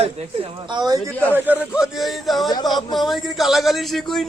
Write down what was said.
আমার কি তারা করে ক্ষতি হয়ে যায়, আমার বাপ মা আমাকে গালাগালি শিখুই।